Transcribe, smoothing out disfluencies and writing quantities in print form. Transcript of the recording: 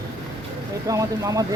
এই তো আমাদের মামাদের।